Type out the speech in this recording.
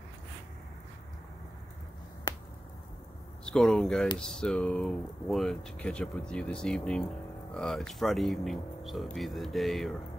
What's going on, guys? So, wanted to catch up with you this evening. It's Friday evening, so it'll be the day or